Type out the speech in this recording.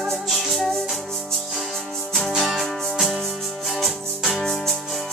Chips.